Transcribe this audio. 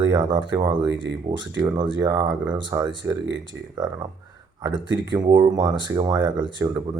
യാഥാർത്ഥ്യമാകുകയും ചെയ്യും. Positive energy ആ ആഗ്രഹം സാധിച്ചു തരികയും ചെയ്യും. കാരണം അടുത്തിരിക്കുമ്പോഴും മാനസികമായ അകൽച്ചയുണ്ട്. ഇപ്പോൾ.